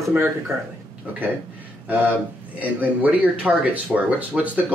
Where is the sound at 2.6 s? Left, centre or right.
Right.